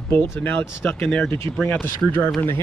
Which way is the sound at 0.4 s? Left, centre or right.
Left.